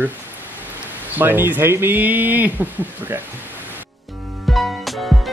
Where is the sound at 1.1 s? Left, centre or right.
Right.